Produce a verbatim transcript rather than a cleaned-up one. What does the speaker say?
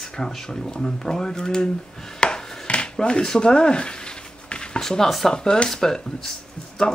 I can't show you what I'm embroidering. Right, so there. So that's that first bit. It's, that.